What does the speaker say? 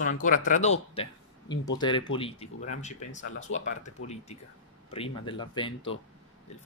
Ancora tradotte in potere politico. Gramsci pensa alla sua parte politica, prima dell'avvento del